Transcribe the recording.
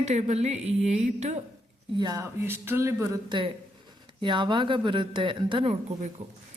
ಟೇಬಲ್ಲಿ 8 ಎಷ್ಟರಲ್ಲಿ ಬರುತ್ತೆ, ಯಾವಾಗ ಬರುತ್ತೆ ಅಂತ ನೋಡ್ಕೋಬೇಕು.